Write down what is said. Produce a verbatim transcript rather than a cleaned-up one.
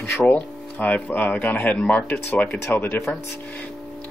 Control. I've uh, gone ahead and marked it so I could tell the difference.